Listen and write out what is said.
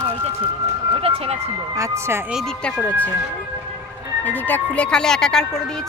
ওইটা ছেড়ে, ওইটা ছেঁড়া ছিল। আচ্ছা, এই দিকটা করেছে, এই দিকটা খুলে খালে একাকার করে দিয়েছে।